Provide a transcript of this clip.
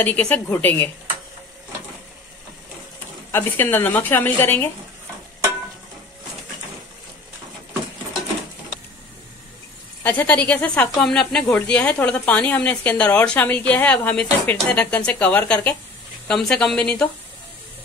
तरीके से घोटेंगे। अब इसके अंदर नमक शामिल करेंगे। अच्छे तरीके से साग को हमने अपने घोट दिया है। थोड़ा सा पानी हमने इसके अंदर और शामिल किया है। अब हम इसे फिर से ढक्कन से कवर करके कम से कम भी नहीं तो।